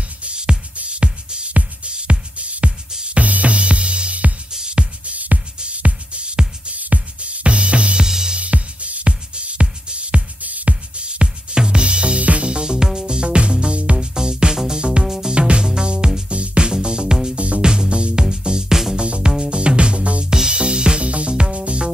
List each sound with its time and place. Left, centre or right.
0.2 s music: right
2.9 s music: right
3.2 s music: right
4.5 s music: centre
5.1 s music: right
8.1 s music: centre
8.4 s music: right
10.7 s music: right
12.4 s music: right
15.3 s music: right
20.2 s music: centre